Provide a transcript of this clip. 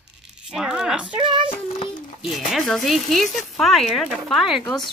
Wow. In a restaurant? Yeah, so see, here's the fire. The fire goes.